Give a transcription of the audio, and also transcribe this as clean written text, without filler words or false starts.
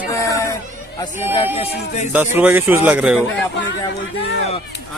80,000 के शूज. 10 रुपए के शूज लग रहे हो. अपने क्या बोलते हैं?